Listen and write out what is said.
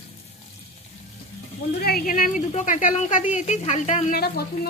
বন্ধুরা, এখানে আমি দুটো কাঁচা লঙ্কা দিয়েছি, ঝালটা আপনারা পছন্দ